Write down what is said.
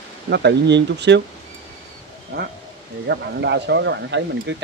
nó tự nhiên chút xíu. Đó, thì các bạn đa số các bạn thấy mình cứ.